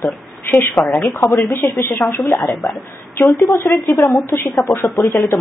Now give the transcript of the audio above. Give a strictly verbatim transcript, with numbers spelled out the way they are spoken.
শেষ করার আগে খবরের বিশেষ বিশেষ অংশগুলি আরেকবার। চলতি বছরের ত্রিপুরা মধ্যশিক্ষা পর্ষদ পরিচালিত।